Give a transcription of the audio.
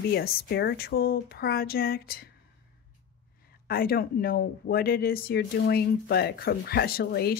Be a spiritual project. I don't know what it is you're doing, but congratulations.